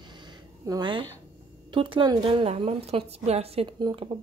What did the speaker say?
Nou wè? Tout landan la, m ap fè yon ti brase pou nou kapab.